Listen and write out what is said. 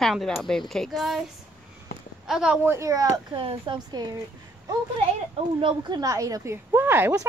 Pounded out baby cakes. Guys, I got one ear out because I'm scared. Oh, we could have ate it. Oh, no, we could not ate up here. Why? What's